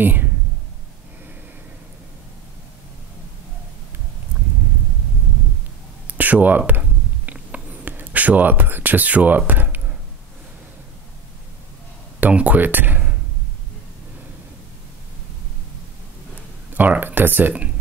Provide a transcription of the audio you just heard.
Show up. Show up. Just show up. Don't quit. Alright, that's it.